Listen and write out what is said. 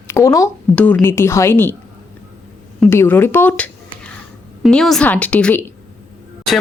কোনো দুর্নীতি হয়নি। Bureau report, News Hunt TV.